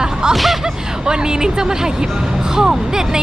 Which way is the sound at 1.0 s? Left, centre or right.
Right.